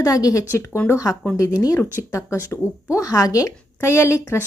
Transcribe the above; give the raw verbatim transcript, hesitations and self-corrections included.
ಚಿಕ್ಕದಾಗಿ ಹೆಚ್ಚಿಟ್ಕೊಂಡು ಹಾಕ್ಕೊಂಡಿದ್ದೀನಿ. ರುಚಿಗೆ ತಕ್ಕಷ್ಟು ಉಪ್ಪು, ಹಾಗೆ ಕೈಯಲ್ಲಿ ಕ್ರಷ್.